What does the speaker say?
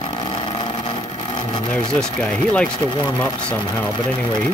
And there's this guy. He likes to warm up somehow, but anyway,